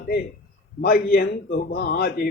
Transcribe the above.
మహ్యం తు భాతి.